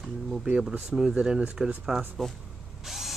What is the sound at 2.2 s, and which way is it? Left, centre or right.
Speech, centre.